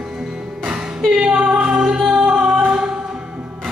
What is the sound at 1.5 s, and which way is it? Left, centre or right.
Music, right.